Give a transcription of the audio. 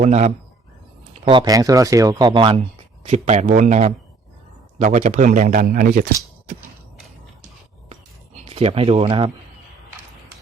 ลต์นะครับ เพราะว่าแผงโซลาร์เซลล์ก็ประมาณ 18 โวลต์นะครับ เราก็จะเพิ่มแรงดัน อันนี้จะ เสียบให้ดูนะครับ